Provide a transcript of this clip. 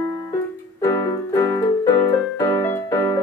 (no speech)